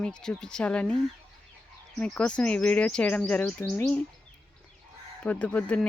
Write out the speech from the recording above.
మీకు చూపించాలని మీకోసం ఈ వీడియో చేయడం జరుగుతుంది. పొద్దు పొద్దున్నే.